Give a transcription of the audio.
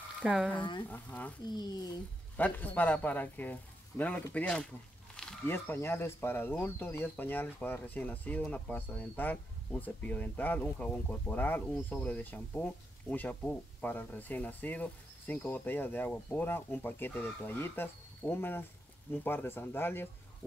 Cabal. Ajá. Y Es para que, miren lo que pidieron, pues. 10 pañales para adultos, 10 pañales para recién nacido, una pasta dental, un cepillo dental, un jabón corporal, un sobre de shampoo, un shampoo para el recién nacido, 5 botellas de agua pura, un paquete de toallitas húmedas, un par de sandalias,